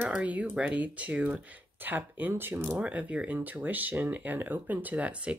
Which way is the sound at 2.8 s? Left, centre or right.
Right.